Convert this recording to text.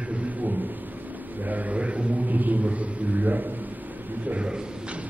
Este tipo. Les agradezco mucho su receptividad. Muchas gracias.